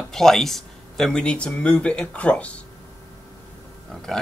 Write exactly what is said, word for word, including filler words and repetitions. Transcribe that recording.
Place, then we need to move it across. Okay.